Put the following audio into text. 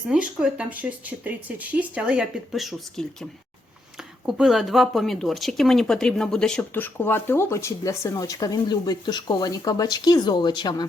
Знижкою там щось чи 36, але я підпишу скільки. Купила два помідорчики. Мені потрібно буде, щоб тушкувати овочі для синочка. Він любить тушковані кабачки з овочами.